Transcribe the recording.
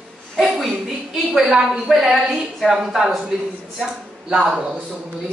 E quindi in quell'era lì si era puntata sull'edilizia, l'agro da questo punto di vista.